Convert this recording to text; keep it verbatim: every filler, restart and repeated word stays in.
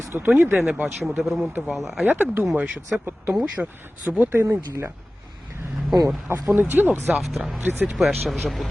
То ніде не бачимо, де б ремонтували. А я так думаю, що це по- тому, що субота і неділя. От. А в понеділок завтра, тридцять перше вже буде.